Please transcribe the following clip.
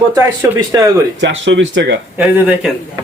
420 টাকা করে। 420 টাকা। এই যে দেখেন।